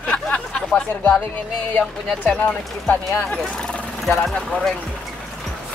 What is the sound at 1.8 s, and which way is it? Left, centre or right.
Speech, left.